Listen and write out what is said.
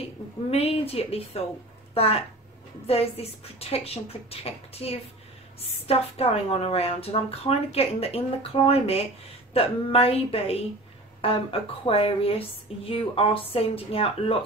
Immediately thought that there's this protection, protective stuff going on around, and I'm kind of getting that in the climate that maybe Aquarius, you are sending out lots.